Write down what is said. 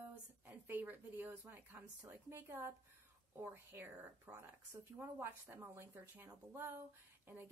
And favorite videos when it comes to like makeup or hair products. So if you want to watch them, I'll link their channel below. And again,